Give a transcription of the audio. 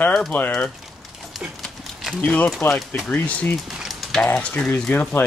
Guitar player. You look like the greasy bastard who's gonna play.